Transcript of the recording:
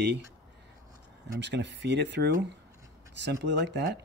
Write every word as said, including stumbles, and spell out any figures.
And I'm just gonna feed it through simply like that.